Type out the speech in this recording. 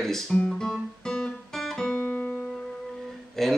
This. And